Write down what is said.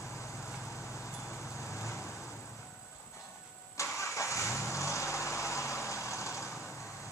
(no speech)